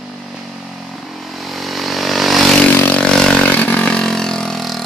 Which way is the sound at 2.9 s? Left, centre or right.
Centre.